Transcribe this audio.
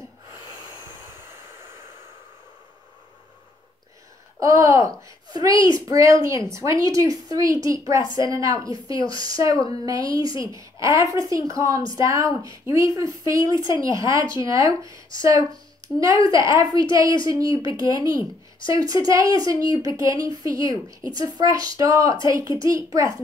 Oh, three's brilliant. When you do 3 deep breaths in and out, you feel so amazing. Everything calms down. You even feel it in your head, you know. So know that every day is a new beginning. So today is a new beginning for you. It's a fresh start. Take a deep breath.